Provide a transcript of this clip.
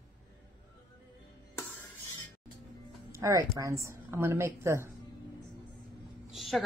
All right, friends, I'm going to make the sugar.